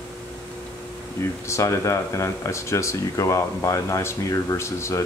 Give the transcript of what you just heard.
You've decided that, then I suggest that you go out and buy a nice meter versus a